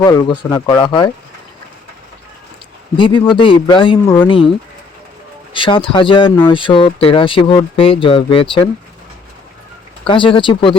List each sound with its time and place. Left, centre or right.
0.0 s speech: centre
3.0 s speech: centre
5.5 s speech: centre
10.1 s speech: centre